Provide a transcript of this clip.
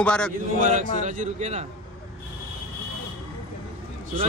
मुबारक. ईद मुबारक. सुराजी रुके ना.